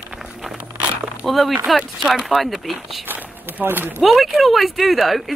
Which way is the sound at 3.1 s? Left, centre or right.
Right.